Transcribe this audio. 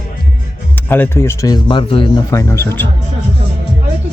Ale tu jeszcze jest bardzo jedna fajna rzecz.